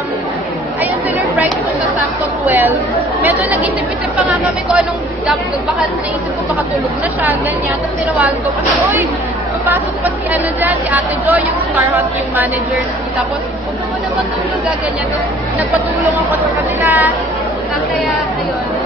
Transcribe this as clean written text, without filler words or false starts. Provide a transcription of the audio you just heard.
Ayun, sinurprise ko siya sakto 12. Medyo nag-isip-isip pa nga kami kung anong, baka naisip ko baka tulog na siya, ganyan. Tapos tinawagan ko pa siya, "Uy, papasok pa si ano dyan, si Ate Joy, yung Star Hot, yung manager." Tapos, huwag mo muna matulog, ganyan. Tapos, nagpatulong ako sa kanila. Kaya, ayun.